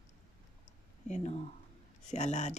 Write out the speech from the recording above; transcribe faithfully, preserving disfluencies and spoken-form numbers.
You know, si Aladdin.